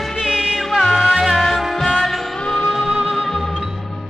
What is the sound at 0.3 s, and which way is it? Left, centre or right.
Music, centre.